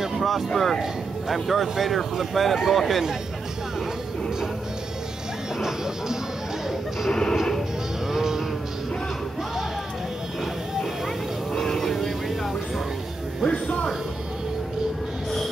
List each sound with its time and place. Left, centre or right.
0.0 s vehicle: centre
1.3 s speech: centre
5.6 s speech: centre
7.1 s speech: centre
8.1 s music: centre
11.5 s vehicle: centre
13.5 s music: left